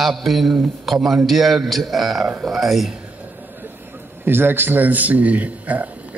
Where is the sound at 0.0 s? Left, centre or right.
Centre.